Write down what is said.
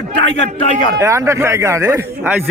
Tiger, tiger. Under tiger. আইছে।